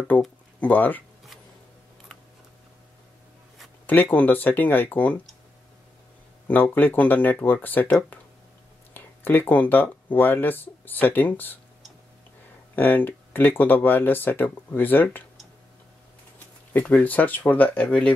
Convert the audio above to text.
Top bar. Click on the setting icon. Now click on the network setup. Click on the wireless settings and click on the wireless setup wizard. It will search for the available.